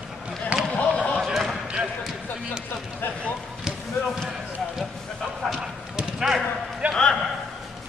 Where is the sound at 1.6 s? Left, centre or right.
Right.